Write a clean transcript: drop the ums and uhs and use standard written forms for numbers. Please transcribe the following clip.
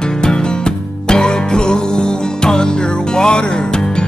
Oil plume underwater.